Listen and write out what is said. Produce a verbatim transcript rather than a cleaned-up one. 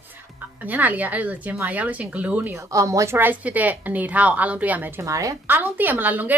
အမျက်နှာလေးကအဲ့လိုဂျင်မှာရောက်လို့ရှိရင် glow နေရောအော် moisturize ဖြစ်တဲ့အနေထားကိုအားလုံးတွေ့ရမယ်ထင်ပါတယ်အားလုံးသိရမလားလွန်ခဲ့